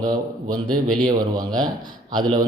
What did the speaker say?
வந்து வெளியே வருவாங்க. அதில்.